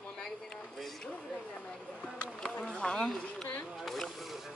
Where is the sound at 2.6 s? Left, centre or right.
Centre.